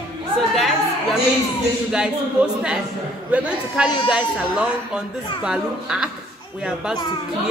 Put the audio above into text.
So guys, we are going to keep you guys posted. We are going to carry you guys along on this balloon arc we are about to create.